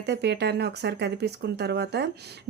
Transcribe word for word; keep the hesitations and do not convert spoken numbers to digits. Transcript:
అయితే పీఠాన్ని ఒకసారి కదిపేసుకున్న తర్వాత.